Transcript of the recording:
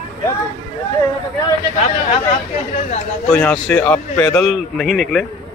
तो यहाँ से आप पैदल नहीं निकले।